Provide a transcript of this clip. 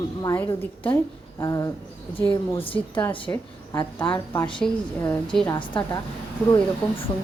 মায়ের ওদিকটায় যে মসজিদটা আছে আর তার পাশেই যে রাস্তাটা পুরো এরকম।